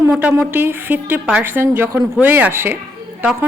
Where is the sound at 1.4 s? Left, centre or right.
Right.